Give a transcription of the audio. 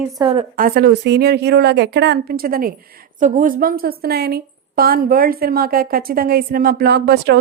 అసలు సీనియర్ హీరోలాగా ఎక్కడా అనిపించదని, so goose bumps వస్తున్నాయని, పాన్ వరల్డ్ సినిమాగా ఖచ్చితంగా ఈ సినిమా బ్లాక్ బస్టర్.